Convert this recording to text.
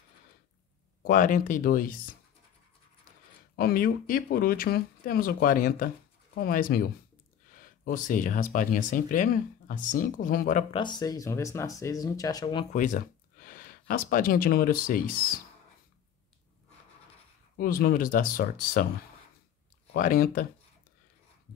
42 com 1000 e por último temos o 40 com mais 1000. Ou seja, raspadinha sem prêmio, a 5, vamos embora para 6. Vamos ver se na 6 a gente acha alguma coisa. Raspadinha de número 6. Os números da sorte são 40,